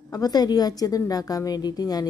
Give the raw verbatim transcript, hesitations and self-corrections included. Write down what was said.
അപ്പോൾ തരി കാച്ചിയത് ഉണ്ടാക്കാൻ വേണ്ടിയിട്ട് ഞാൻ